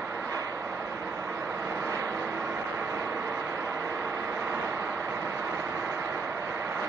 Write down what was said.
(no speech)